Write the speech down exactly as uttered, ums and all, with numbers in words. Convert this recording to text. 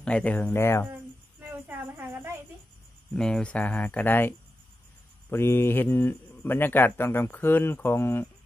ไล่แต่เหิงแล้ว แม่อุตส่าห์มาหากันได้สิ แม่อุตสาหาก็ได้ พอดีเห็นบรรยากาศตอนกลางคืนของ